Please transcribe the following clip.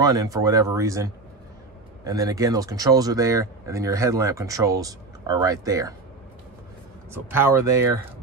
Running for whatever reason. And then again, those controls are there, and then your headlamp controls are right there. So power there.